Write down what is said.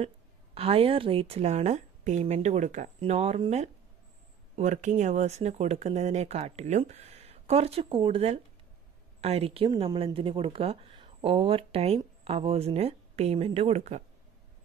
Higher റേറ്റ്സിലാണ് payment കൊടുക്കുക. Normal working അവേഴ്സിന് കൊടുക്കുന്നതിനെക്കാട്ടിലും കുറച്ച് കൂടുതൽ ആയിരിക്കും നമ്മൾ എന്തിന് കൊടുക്കുക? ഓവർ ടൈം അവേഴ്സിന് പേയ്മെൻറ്റ് കൊടുക്കുക.